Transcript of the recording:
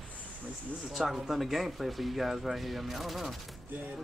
This is Chocolate Thunder gameplay for you guys right here. I mean, I don't know.